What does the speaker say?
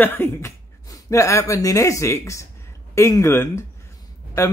Something that happened in Essex, England, a